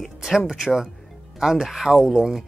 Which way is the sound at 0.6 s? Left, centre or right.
Centre.